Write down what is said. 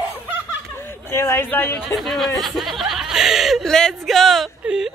Kayla, you can do it. Let's go.